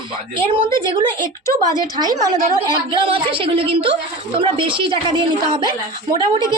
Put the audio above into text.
এর মধ্যে যেগুলো একটু বাজেট হাই, মানে ধরো 1 গ্রাম আছে, সেগুলো কিন্তু তোমরা বেশি টাকা দিয়ে নিতে হবে মোটামুটি।